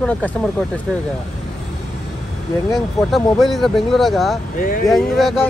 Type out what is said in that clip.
Customer ಕೊಟ್ಟು ಈಗ ಹೆಂಗೆ ಫೋಟೋ ಮೊಬೈಲ್ ಇದ್ರೆ ಬೆಂಗಳೂರಾಗ ಹೆಂಗ್ ಬೇಕಾ.